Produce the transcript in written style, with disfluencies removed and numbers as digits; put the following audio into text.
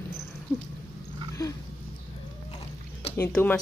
Itu Mas.